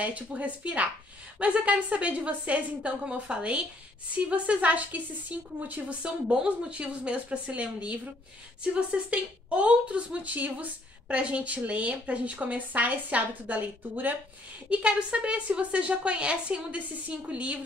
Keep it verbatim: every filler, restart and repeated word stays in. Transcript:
É tipo respirar. Mas eu quero saber de vocês, então, como eu falei, se vocês acham que esses cinco motivos são bons motivos mesmo para se ler um livro, se vocês têm outros motivos pra gente ler, pra gente começar esse hábito da leitura. E quero saber se vocês já conhecem um desses cinco livros.